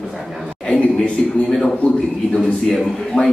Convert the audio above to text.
ประสานงาน ไอ้1 ใน 10นี่ไม่ต้องพูดถึงอินโดนีเซียไม่